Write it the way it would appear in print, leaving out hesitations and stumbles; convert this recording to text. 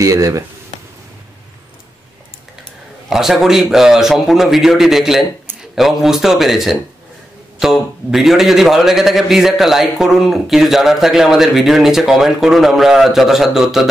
দিয়ে দেবে। আশা করি সম্পূর্ণ ভিডিওটি দেখলেন এবং বুঝতেও পেরেছেন। তো ভিডিওটি যদি ভালো লেগে থাকে প্লিজ একটা লাইক করুন, কিছু জানার থাকলে আমাদের ভিডিওর নিচে কমেন্ট করুন, আমরা যথাসাধ্য উত্তর।